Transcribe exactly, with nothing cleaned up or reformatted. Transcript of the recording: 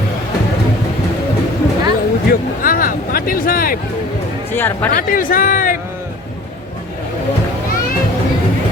ઉદ્યોગ. હા હા, પાટીલ સાહેબ. C R Patil. Patil સાહેબ.